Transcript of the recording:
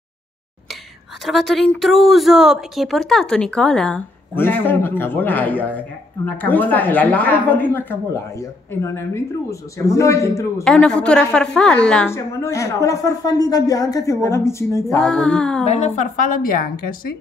Ho trovato l'intruso! Chi hai portato, Nicola? Questa è una cavolaia, eh. È una cavolaia. Questa è la larva di una cavolaia. E non è un intruso, siamo noi gli intrusi. È una futura farfalla. Siamo noi. È quella farfallina bianca che vola vicino ai cavoli. Wow. Bella farfalla bianca, sì.